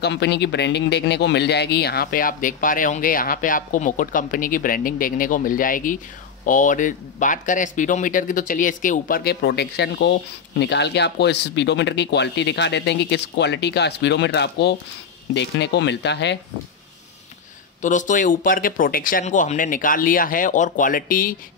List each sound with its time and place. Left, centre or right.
0.0 s speech: left
17.8 s speech: left